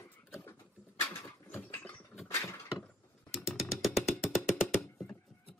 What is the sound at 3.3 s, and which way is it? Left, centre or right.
Music, centre.